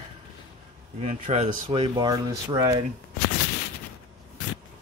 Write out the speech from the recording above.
We're gonna try the sway barless ride.